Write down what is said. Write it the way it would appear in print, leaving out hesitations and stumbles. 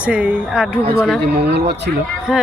সেই আর ঢুকবো না। আজকে যে মঙ্গলবার ছিল। হ্যাঁ।